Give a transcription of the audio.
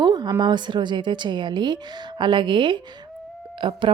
అమావాస్య రోజు అయితే చేయాలి. అలాగే.